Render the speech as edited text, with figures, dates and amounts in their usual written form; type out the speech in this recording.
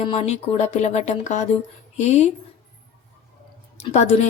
అని కూడా పిలవటం కాదు. ఈ పదునైన.